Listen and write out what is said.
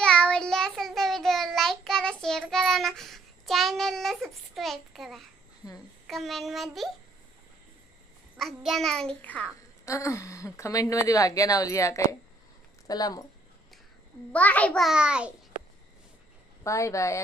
आवडले असेल तर व्हिडिओ लाईक करा, शेअर करा ना चॅनलला सबस्क्राईब करा. कमेंटमध्ये भाग्य नाव लिखा. कमेंटमध्ये भाग्य नाव लिहा काय. चला मग. Bye bye. Bye bye.